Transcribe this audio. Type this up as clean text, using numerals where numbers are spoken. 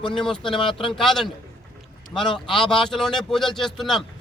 పుణ్యం వస్తుంది మాత్రం కాదండి. మనం ఆ భాషలోనే పూజలు చేస్తున్నాం.